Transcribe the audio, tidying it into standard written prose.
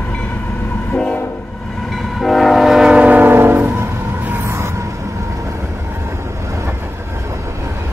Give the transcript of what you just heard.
(no speech)